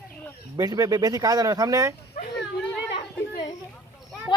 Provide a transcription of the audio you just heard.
বেশি বেশি কাজ নয়, সামনে আয়।